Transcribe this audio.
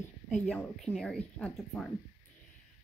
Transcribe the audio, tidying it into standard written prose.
A yellow canary at the farm.